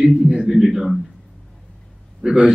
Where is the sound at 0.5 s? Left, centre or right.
Centre.